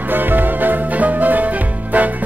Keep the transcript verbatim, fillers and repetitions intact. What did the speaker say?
(no speech)